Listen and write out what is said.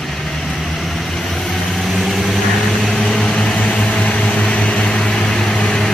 (no speech)